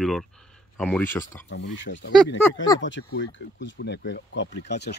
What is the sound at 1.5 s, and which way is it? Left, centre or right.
Speech, left.